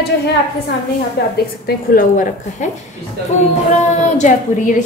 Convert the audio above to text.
जो है आपके सामने यहाँ पे आप देख सकते हैं खुला हुआ रखा है पूरा जयपुरी। ये।